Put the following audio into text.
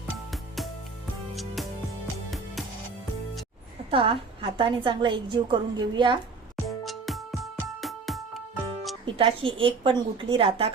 आता हाताने चांगला एकजीव करून घेऊया. पिठाची एक पण गुठली राहता.